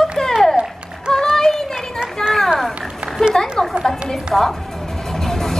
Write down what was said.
かわいいね、りなちゃん。これ何の形ですか？